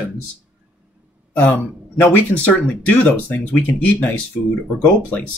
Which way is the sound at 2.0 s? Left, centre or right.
Left.